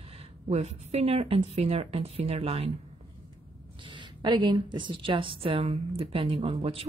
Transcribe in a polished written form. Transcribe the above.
with thinner and thinner and thinner line. But again, this is just depending on what you